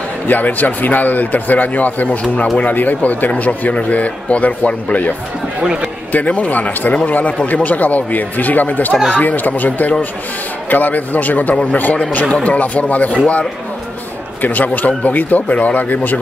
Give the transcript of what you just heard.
Y a ver si al final del tercer año hacemos una buena liga y tenemos opciones de poder jugar un playoff. Bueno, tenemos ganas porque hemos acabado bien, físicamente estamos bien, estamos enteros, cada vez nos encontramos mejor, hemos encontrado la forma de jugar, que nos ha costado un poquito, pero ahora que hemos